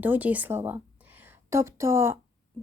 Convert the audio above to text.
До дієслова. Тобто.